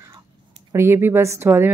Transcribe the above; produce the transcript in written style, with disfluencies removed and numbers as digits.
और ये भी बस थोड़ा देर।